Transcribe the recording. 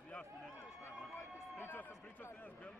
Jasno, ne, šta, pričao sam ja s Belom.